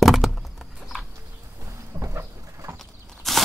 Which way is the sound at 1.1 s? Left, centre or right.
Right.